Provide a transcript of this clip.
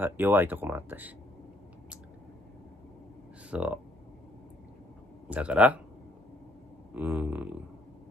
弱いとこもあったし。そう。だから、